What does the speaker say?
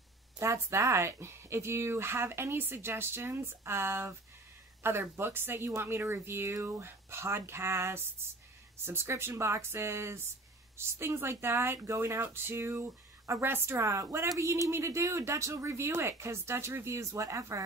That's that. If you have any suggestions of other books that you want me to review, podcasts, subscription boxes, just things like that, going out to a restaurant, whatever you need me to do, Dutch will review it, because Dutch reviews whatever.